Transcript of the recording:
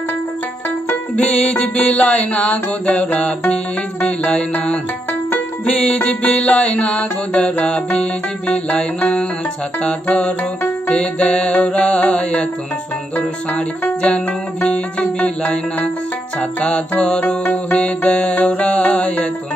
ভিজ বিলাই না গো দেওরা ভিজ বিলাই না, ভিজ বিলাই না গো দেওরা ভিজ বিলাই না। ছাতা ধরো হে দেওরা এত সুন্দর শাড়ি যেন ভিজ বিলাই না। ছাতা ধরো হে দেওরা এত।